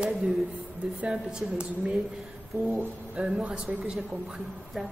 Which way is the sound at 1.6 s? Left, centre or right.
Centre.